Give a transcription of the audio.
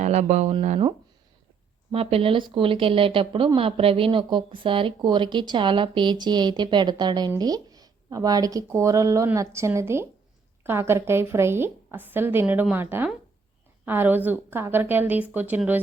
చాలా బాగున్నాను. మా పిల్లలు స్కూల్కి వెళ్ళేటప్పుడు మా ప్రవీణ్ ఒక్కొక్కసారి కూరకి చాలా పేచీ అయితే పెడతాడండి. వాడికి కూరల్లో నచ్చనిది కాకరకాయ ఫ్రై, అస్సలు తినడు మాట. ఆ రోజు కాకరకాయలు తీసుకొచ్చిన రోజు.